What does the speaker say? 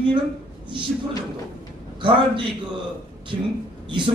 20% 정도가 이제 그